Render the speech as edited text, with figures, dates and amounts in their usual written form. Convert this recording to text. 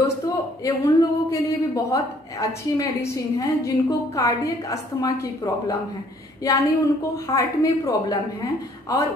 दोस्तों, ये उन लोगों के लिए भी बहुत अच्छी मेडिसिन है जिनको कार्डियक अस्थमा की प्रॉब्लम है, यानी उनको हार्ट में प्रॉब्लम है और।